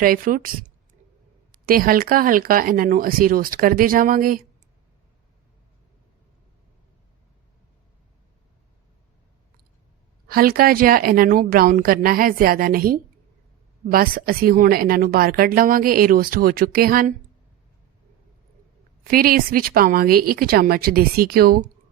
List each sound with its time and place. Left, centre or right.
0.0 s a woman's voice: right
1.6 s a woman's voice: right
10.2 s a woman's voice: right
19.0 s a woman's voice: right